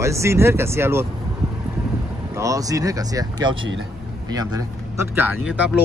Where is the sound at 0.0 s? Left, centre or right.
Centre.